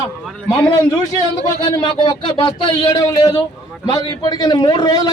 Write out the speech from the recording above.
మమ్మల్ని చూసి ఎందుకో కానీ మాకు ఒక్క బస్తా ఇవ్వడం లేదు. మాకు ఇప్పటికి 3 రోజులు.